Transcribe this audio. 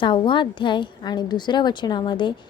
6वा अध्याय आणि दुसऱ्या वचनामध्ये.